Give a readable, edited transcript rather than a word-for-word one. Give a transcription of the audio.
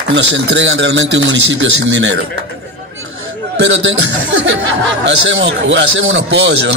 Nos entregan realmente un municipio sin dinero. Pero hacemos unos pollos.